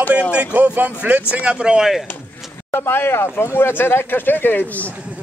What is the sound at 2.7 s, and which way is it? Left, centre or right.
Speech, left.